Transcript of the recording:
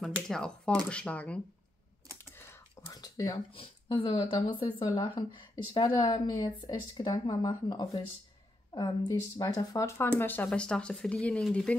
Man wird ja auch vorgeschlagen. Und ja, also da muss ich so lachen. Ich werde mir jetzt echt Gedanken mal machen, wie ich weiter fortfahren möchte. Aber ich dachte, für diejenigen, die